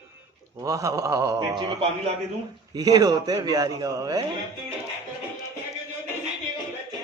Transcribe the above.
वाह वाह। मिर्ची में पानी ला के दूं? ये होते हैं बिहारी कबाब है।